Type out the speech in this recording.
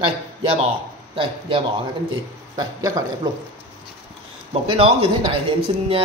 Đây da bò, đây da bò nha các anh chị. Đây rất là đẹp luôn. Một cái nón như thế này thì em xin.